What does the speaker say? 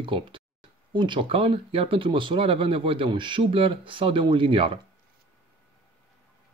Copt, un ciocan, iar pentru măsurare avem nevoie de un șubler sau de un liniar.